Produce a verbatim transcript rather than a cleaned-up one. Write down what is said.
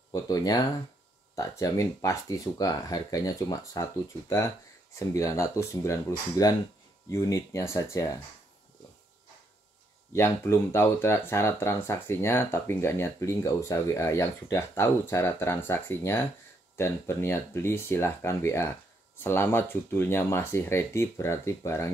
Fotonya, tak jamin pasti suka. Harganya cuma satu juta sembilan ratus sembilan puluh sembilan unitnya saja. Yang belum tahu tra- cara transaksinya tapi nggak niat beli, nggak usah W A. Yang sudah tahu cara transaksinya dan berniat beli silahkan W A. Selama judulnya masih ready berarti barang.